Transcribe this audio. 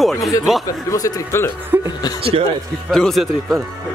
Du måste göra trippel. Du måste göra trippel nu. Ska jag göra trippel? Du måste göra trippel.